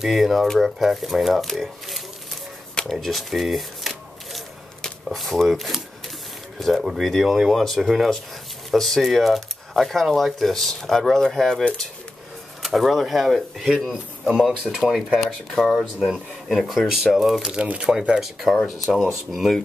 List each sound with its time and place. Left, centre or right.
0.0 s speech: centre
2.7 s a sound: centre
5.0 s speech: centre
12.6 s speech: centre
17.5 s speech: centre
18.2 s speech: centre